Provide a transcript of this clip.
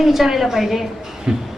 विचारायला पाहिजे.